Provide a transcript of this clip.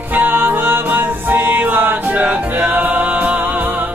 Cheamă-mă ziua cea grea.